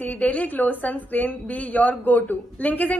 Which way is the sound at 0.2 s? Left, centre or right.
Left.